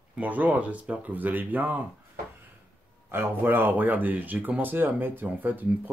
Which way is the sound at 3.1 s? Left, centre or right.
Right.